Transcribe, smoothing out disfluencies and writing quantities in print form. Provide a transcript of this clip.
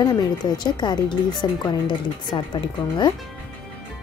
நம்ம எடுத்து வச்ச curry leaves and coriander leaves add பண்ணிக்கோங்க.